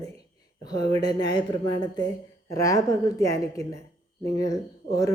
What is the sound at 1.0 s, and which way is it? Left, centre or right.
A woman's voice, centre.